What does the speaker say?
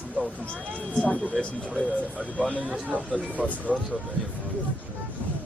అంతా అవుతుంది sir. 2 days నుంచి కూడా అది బాగానే చేస్తున్నారు. 30-40 క్రోర్స్ అవుతాయి.